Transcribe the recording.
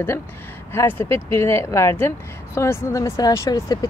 Her sepet birine verdim. Sonrasında da mesela şöyle sepet.